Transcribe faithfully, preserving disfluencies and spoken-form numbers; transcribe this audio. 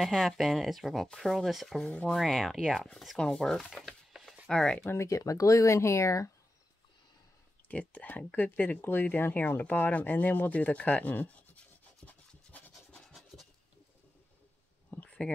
Happen is we're gonna curl this around. Yeah, it's gonna work. All right, let me get my glue in here. Get a good bit of glue down here on the bottom, and then we'll do the cutting. Figure